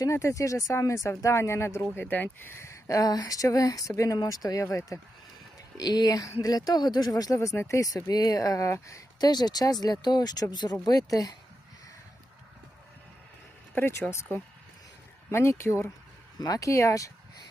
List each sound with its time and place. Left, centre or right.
0.0 s speech: left
4.2 s speech: left
5.7 s speech: left
7.3 s speech: left
8.1 s speech: left
9.2 s speech: left
13.7 s speech: left
15.3 s speech: left
16.4 s speech: left